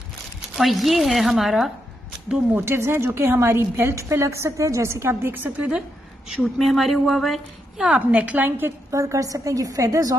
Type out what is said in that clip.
और ये है हमारा दो मोटिव्स हैं जो कि हमारी बेल्ट पे लग सकते हैं, जैसे कि आप देख सकते हो इधर शूट में हमारे हुआ हुआ है, या आप नेकलाइन के पर कर सकते हैं। ये फेदर्स।